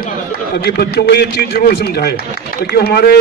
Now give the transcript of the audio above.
ताकि बच्चों को ये चीज़ जरूर समझाए, ताकि हमारे।